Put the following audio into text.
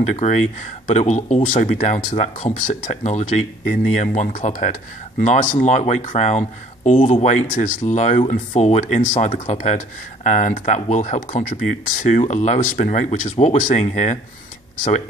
Degree, but it will also be down to that composite technology in the M1 clubhead. Nice and lightweight crown, all the weight is low and forward inside the clubhead, and that will help contribute to a lower spin rate, which is what we're seeing here. So it